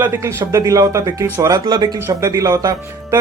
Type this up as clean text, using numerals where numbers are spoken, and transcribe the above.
देखील शब्द दिला होता, देखील स्वराजला देखील शब्द दिला होता. तर.